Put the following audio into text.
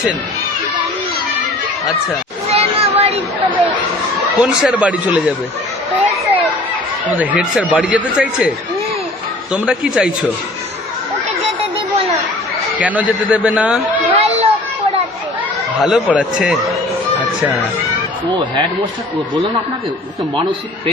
আচ্ছা, কোন স্যার বাড়ি চলে যাবে? তোমাদের হেড স্যার বাড়ি যেতে চাইছে? তোমরা কি চাইছো? ওকে যেতে দিব না। কেন যেতে দেবে না? ভালো পড়াচ্ছে। ভালো পড়াচ্ছে, আচ্ছা। ও হেডমাস্টার, ও বললাম আপনাকে, ও তো মানসিক।